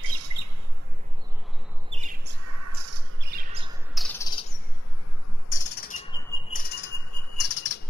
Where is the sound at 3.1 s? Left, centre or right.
Right.